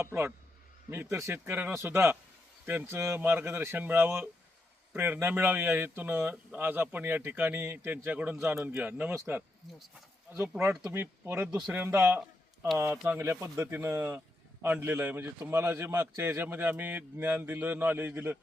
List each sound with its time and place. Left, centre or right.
0.0 s a man's voice: right
10.9 s a man's voice: right